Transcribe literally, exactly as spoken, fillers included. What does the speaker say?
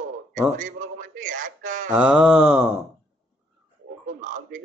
శబరి మృగం అంటే యాక. ఆ. ఓహో, నాకు.